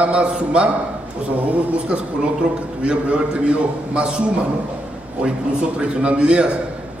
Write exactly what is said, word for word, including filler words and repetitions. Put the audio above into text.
Más sumar, pues a lo mejor buscas con otro que tuviera podido haber tenido más suma, ¿no? O incluso traicionando ideas.